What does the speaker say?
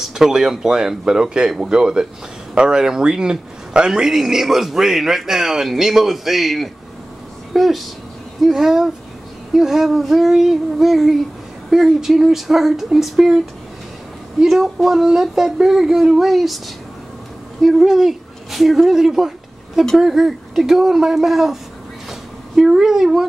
Totally unplanned, but okay, we'll go with it. All right, I'm reading Nemo's brain right now, and Nemo is saying, Chris, you have a very, very, very generous heart and spirit. You don't want to let that burger go to waste. You really want the burger to go in my mouth. You really want